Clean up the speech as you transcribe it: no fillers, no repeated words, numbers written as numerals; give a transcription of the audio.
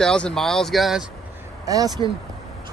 Thousand miles, guys. Asking.